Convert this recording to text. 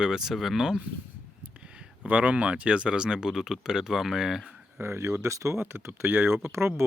Це вино. В ароматі я зараз не буду тут перед вами його дегустувати, тобто я його попробував.